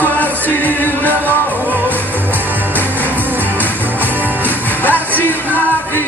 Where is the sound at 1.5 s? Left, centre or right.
Right.